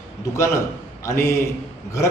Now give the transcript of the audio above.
दुकानं आणि घरं.